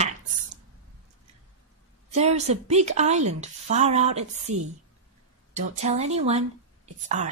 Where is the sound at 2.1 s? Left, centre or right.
Centre.